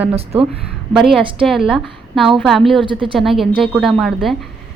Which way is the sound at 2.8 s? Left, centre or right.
Right.